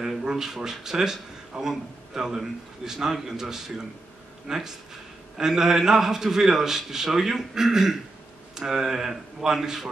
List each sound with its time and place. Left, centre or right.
0.2 s a man's voice: centre